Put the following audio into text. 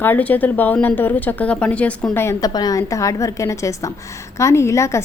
కాళ్ళు చేతులు బాగున్నంత వరకు చక్కగా పని చేసుకుంటాం, ఎంత హార్డ్ వర్క్ అయినా చేస్తాం. కానీ ఇలా.